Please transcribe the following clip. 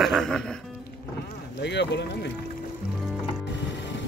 हाँ, लगेगा बोला ना मैं।